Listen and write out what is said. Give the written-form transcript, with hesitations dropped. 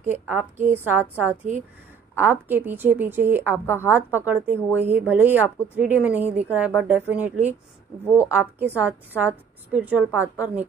आपके साथ साथ ही, आपके पीछे पीछे ही, आपका हाथ पकड़ते हुए ही, भले ही आपको 3D में नहीं दिख रहा है, बट डेफिनेटली वो आपके साथ साथ स्पिरिचुअल पाथ पर।